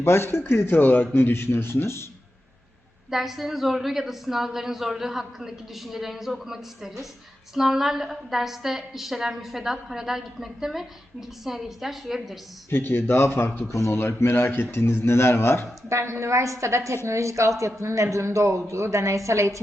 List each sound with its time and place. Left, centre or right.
0.0 s speech: left
0.8 s speech: left
3.1 s a woman's voice: centre
12.7 s speech: left
14.0 s speech: left
15.9 s a woman's voice: right